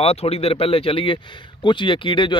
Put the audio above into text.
थोड़ी देर पहले चली है, कुछ ये कीड़े जो।